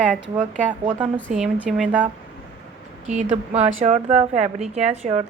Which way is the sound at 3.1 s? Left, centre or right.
Right.